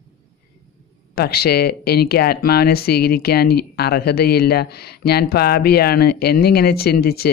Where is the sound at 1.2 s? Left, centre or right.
Left.